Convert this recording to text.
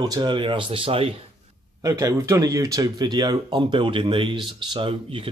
Built earlier, as they say. Okay, we've done a YouTube video on building these, so you can